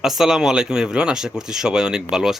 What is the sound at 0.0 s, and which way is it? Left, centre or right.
Speech, centre.